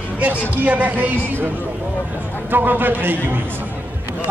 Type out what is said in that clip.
Ierste kier det geer hie zeet? Toch al dökker hie gewaes?